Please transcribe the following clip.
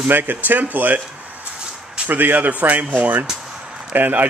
Make a template for the other frame horn, and I